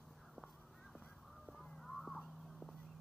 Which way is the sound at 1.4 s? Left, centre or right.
Centre.